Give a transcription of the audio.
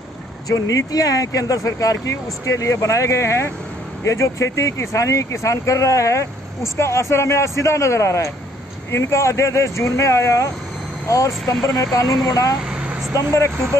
जो नीतियां हैं केंद्र सरकार की, उसके लिए बनाए गए हैं। ये जो खेती किसानी किसान कर रहा है, उसका असर हमें आज सीधा नजर आ रहा है। इनका अध्यादेश जून में आया और सितंबर में कानून बना। सितंबर अक्टूबर।